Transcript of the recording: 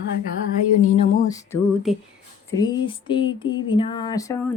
নারায়ণী নমস্তুতে। সৃষ্টিতি বিনাশন।